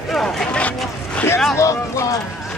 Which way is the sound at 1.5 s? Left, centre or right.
Left.